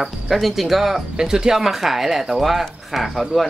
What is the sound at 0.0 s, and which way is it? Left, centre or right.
Speech, centre.